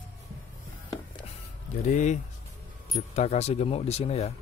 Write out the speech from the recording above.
Jadi kita kasih gemuk di sini ya.